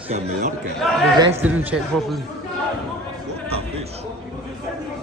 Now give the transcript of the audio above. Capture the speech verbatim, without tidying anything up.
Mallorca. The ref didn't check properly. What a fish.